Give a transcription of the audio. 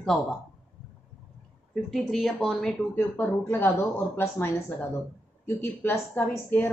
का होगा। 53 अपॉन में 2 के ऊपर रूट लगा दो और प्लस माइनस लगा दो, क्योंकि प्लस का भी स्क्वायर।